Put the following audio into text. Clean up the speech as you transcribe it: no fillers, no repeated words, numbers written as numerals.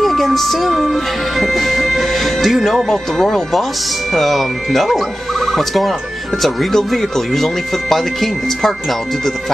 You again soon. Do you know about the royal bus? No. What's going on? It's a regal vehicle used only by the king. It's parked now due to the